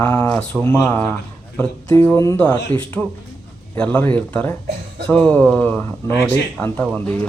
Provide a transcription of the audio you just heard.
ಸುಮಾ, ಪ್ರತಿಯೊಂದು ಆರ್ಟಿಸ್ಟು ಎಲ್ಲರೂ ಇರ್ತಾರೆ. ಸೊ ನೋಡಿ ಅಂತ ಒಂದು.